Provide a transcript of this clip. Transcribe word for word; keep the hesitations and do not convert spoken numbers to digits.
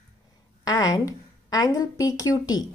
and angle P Q T.